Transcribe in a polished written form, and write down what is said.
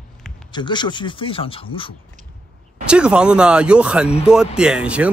整个社区非常成熟。这个房子呢，有很多典型。